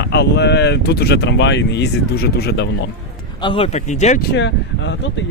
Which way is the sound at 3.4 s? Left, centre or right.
Centre.